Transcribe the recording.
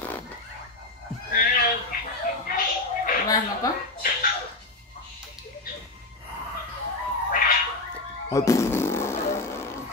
Non. Ou pa vle ankò?